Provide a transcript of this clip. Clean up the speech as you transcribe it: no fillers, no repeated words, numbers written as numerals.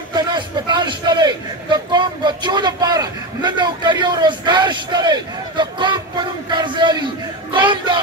ته نه هسپتال شته دی، د قوم بچو لپاره نه نوکري او روزګار شته دی، د قوم په نوم قرضې اخلي، قوم د.